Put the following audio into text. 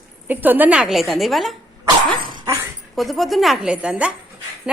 నీకు తొందరనే ఆకలి అవుతుంది ఇవాళ? పొద్దు పొద్దున్నే ఆకలి అవుతుందా?